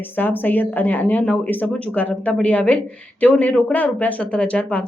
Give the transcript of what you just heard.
સાબ સૈયદ અને અન્ય 9 ઇસમો જુગાર રમતા મળી આવેલ. તેઓને રોકડા રૂપિયા 17,500.